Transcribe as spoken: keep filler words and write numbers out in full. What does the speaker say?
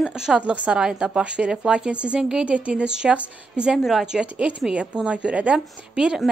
Şadlıq Sarayında baş verib. Lakin sizin qeyd etdiyiniz şəxs bizə müraciət etməyib. Buna görə də bir